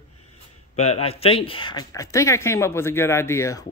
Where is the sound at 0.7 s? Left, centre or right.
Left.